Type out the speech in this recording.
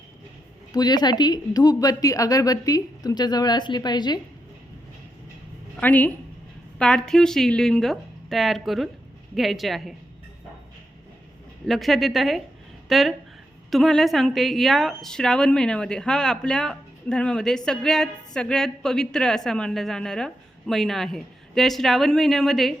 पूजेसाठी धूपबत्ती, अगरबत्ती तुमच्याजवळ असली पाहिजे आणि पार्थिव शिवलिंग तयार करून घ्यायचे आहे. लक्षात येत आहे? तर तुम्हाला सांगते, या श्रावण महिन्यामध्ये हा आपल्या धर्मामध्ये सगळ्यात सगळ्यात पवित्र असा मानला जाणारा महिना आहे. त्या श्रावण महिन्यामध्ये.